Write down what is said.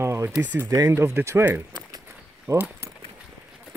This is the end of the trail. Oh.